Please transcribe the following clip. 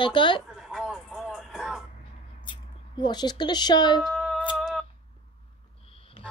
There you go. Watch, it's going to show.